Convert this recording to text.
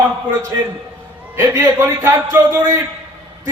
করেছেন। ABA Gani Khan Chowdhury.